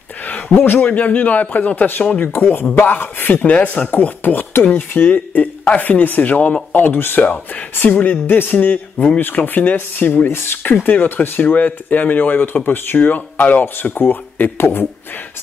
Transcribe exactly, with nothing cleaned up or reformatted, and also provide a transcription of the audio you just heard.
Bonjour et bienvenue dans la présentation du cours Barre Fitness, un cours pour tonifier et affiner ses jambes en douceur. Si vous voulez dessiner vos muscles en finesse, si vous voulez sculpter votre silhouette et améliorer votre posture, alors ce cours est pour vous.